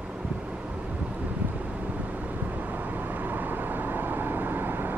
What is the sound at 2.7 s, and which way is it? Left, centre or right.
Vehicle, right.